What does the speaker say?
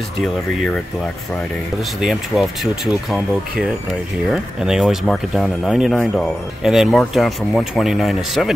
Deal every year at Black Friday. This is the M12 two-tool combo kit right here, and they always mark it down to $99, and then marked down from $129 to